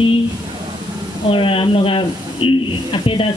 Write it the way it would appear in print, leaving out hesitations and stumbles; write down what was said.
और हम लोग का Apeda.